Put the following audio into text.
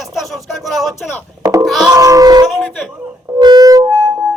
রাস্তা সংস্কার করা হচ্ছে না। কার নিতে?